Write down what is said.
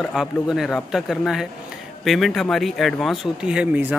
आप लोगों ने राब्ता करना है। पेमेंट हमारी एडवांस होती है। मीज़ान।